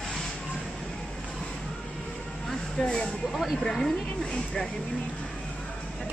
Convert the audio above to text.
Ada yang buku. Oh, Ibrahim ini enak, Ibrahim ini. Tapi